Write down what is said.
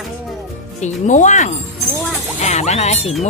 สีม่วง ม่วง แบงค์อะไรสีม่